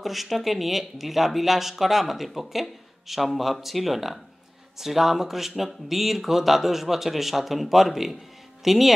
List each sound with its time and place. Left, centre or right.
0.0 s a man's voice: centre